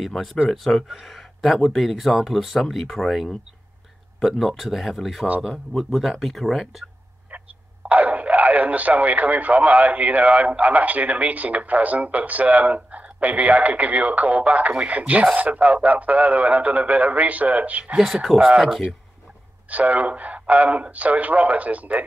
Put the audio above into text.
My spirit. So that would be an example of somebody praying, but not to the Heavenly Father. Would that be correct? I understand where you're coming from. I'm actually in a meeting at present, but maybe I could give you a call back and we can chat about that further when I've done a bit of research. Yes, of course. Thank you. So it's Robert, isn't it?